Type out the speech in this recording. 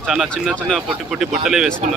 చాలా చిన్న చిన్న పొట్టి పొట్టి బుట్టలే వేసుకున్నారు.